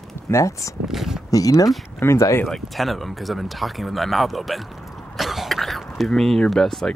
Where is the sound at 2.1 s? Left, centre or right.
Left.